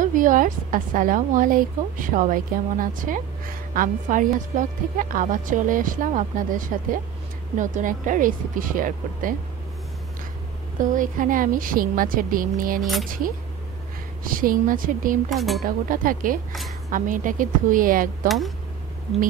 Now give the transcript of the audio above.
Viewers, আসসালামু আলাইকুম। সবাই কেমন আছেন? আমি ফারিয়াস ব্লগ থেকে আবার চলে আসলাম আপনাদের সাথে নতুন একটা রেসিপি শেয়ার করতে। তো এখানে আমি শিং মাছের ডিম নিয়ে নিয়েছি। শিং মাছের ডিমটা গোটা গোটা থাকে, আমি এটাকে ধুয়ে একদম মিহি